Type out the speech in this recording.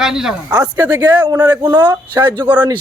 আজকে থেকে ওনারে কোনো সাহায্য করা নিষেধ।